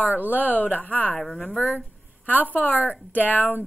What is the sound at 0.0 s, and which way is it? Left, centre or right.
Speech, right.